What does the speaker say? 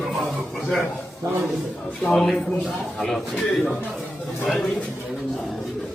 ভালো আছেন?